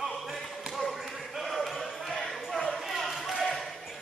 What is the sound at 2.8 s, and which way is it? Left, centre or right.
Basketball bounce, centre.